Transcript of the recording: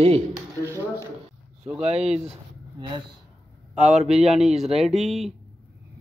So guys, yes, our biryani is ready.